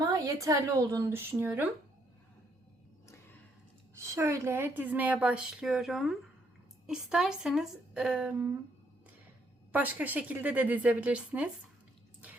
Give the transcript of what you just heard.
Yeterli olduğunu düşünüyorum. Şöyle dizmeye başlıyorum. İsterseniz başka şekilde de dizebilirsiniz.